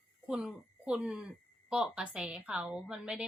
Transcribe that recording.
คุณเกาะกระแสเขามันไม่ได้